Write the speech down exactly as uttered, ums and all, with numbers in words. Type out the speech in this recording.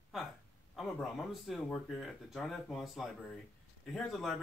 Hi, I'm Abram. I'm a student worker at the John F. Moss Library, and here at the library,